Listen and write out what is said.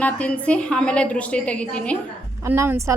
ತಿನ್ನಿಸಿ ಆಮೇಲೆ ದೃಷ್ಟಿ ತೆಗಿತೀನಿ. ಅನ್ನ ಒಂದು.